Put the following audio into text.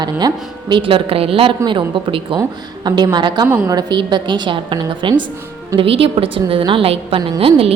பாருங்கள். வீட்டில் இருக்கிற எல்லாருக்குமே ரொம்ப பிடிக்கும். அப்படியே மறக்காமல் உங்களோட ஃபீட்பேக்கையும் ஷேர் பண்ணுங்கள் ஃப்ரெண்ட்ஸ். இந்த வீடியோ பிடிச்சிருந்ததுன்னா லைக் பண்ணுங்கள். இந்த